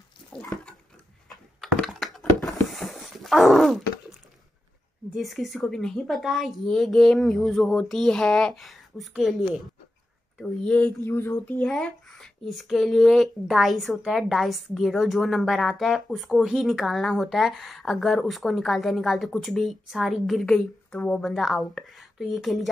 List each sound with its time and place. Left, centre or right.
1.3 s computer keyboard: centre
2.1 s dog: centre
5.1 s speech: centre
10.4 s speech: centre
11.1 s a sound: left
11.6 s speech: centre
20.4 s speech: centre